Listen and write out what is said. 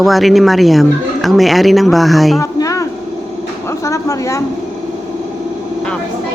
Rin ni Mariam, ang may-ari ng bahay. Sarap niya. Ang sarap, Mariam.